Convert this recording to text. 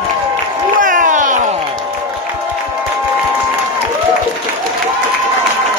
Wow!